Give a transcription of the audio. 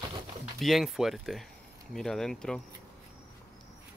Bien fuerte. Mira adentro.